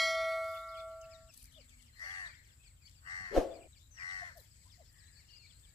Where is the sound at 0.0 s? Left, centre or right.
Centre.